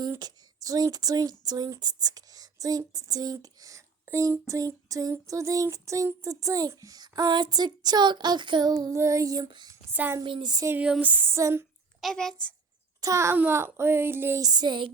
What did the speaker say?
Twink twink twink twink twink twink twink twink twink twink twink. Artık çok akıllıyım. Sen beni seviyor musun? Evet. Tamam öyleyse.